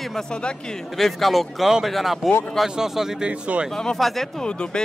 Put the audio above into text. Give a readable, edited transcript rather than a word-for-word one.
Lima, sou daqui. Você veio ficar loucão, beijar na boca, quais são as suas intenções? Vamos fazer tudo.